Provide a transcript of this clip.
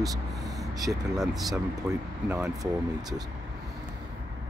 Shipping length 7.94 metres.